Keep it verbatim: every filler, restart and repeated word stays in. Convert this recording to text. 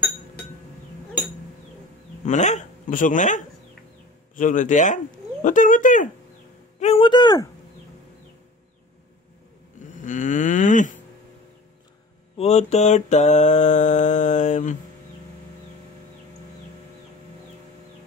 Mana? Busog na? Busog na tiyan? Water, water! Drink water! Mm. Water time!